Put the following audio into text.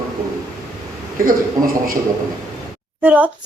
করে দেবো। ঠিক আছে, কোনো সমস্যার ব্যাপার না। রথ।